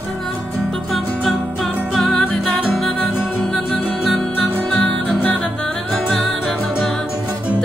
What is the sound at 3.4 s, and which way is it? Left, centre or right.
Music, centre.